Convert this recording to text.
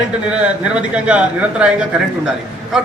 Current నిరవధికంగా నిరంతరాయంగా current ఉండాలి. కాబట్టి.